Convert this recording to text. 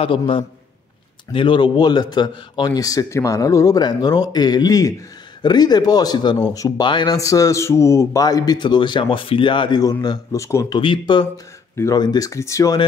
Atom nei loro wallet ogni settimana. Loro prendono e li ridepositano su Binance, su Bybit, dove siamo affiliati con lo sconto VIP, li trovi in descrizione.